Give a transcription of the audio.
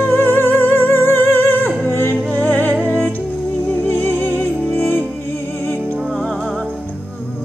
Benedicta.